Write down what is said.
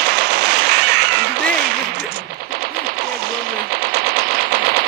Pegou, velho.